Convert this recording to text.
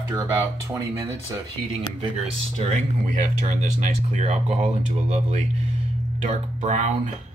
After about 20 minutes of heating and vigorous stirring, we have turned this nice clear alcohol into a lovely dark brown.